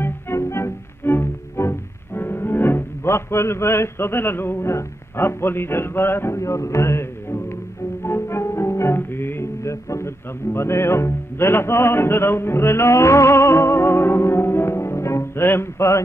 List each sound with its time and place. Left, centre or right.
0.0 s music: left